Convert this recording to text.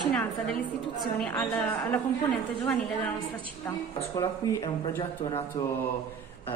Vicinanza delle istituzioni alla componente giovanile della nostra città. La Scuola Qui è un progetto nato